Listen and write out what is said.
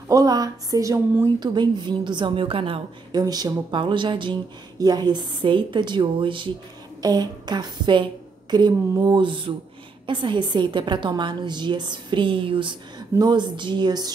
Olá, sejam muito bem-vindos ao meu canal. Eu me chamo Paula Jardim e a receita de hoje é café cremoso. Essa receita é para tomar nos dias frios, nos dias